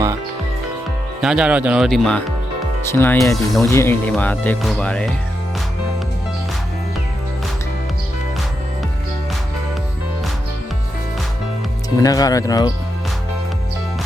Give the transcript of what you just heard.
ညကြတော့ကျွန်တော်တို့ဒီမှာချင်းလိုင်းရဲ့ဒီလုံးချင်းအိမ်လေးမှာတဲခိုးပါတယ်ဒီမနေ့ကတော့ကျွန်တော်တို့။